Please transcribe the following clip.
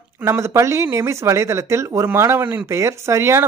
நமது பள்ளியின் எமிஸ் வலைதளத்தில் ஒரு மாணவனின் பெயர் சரியான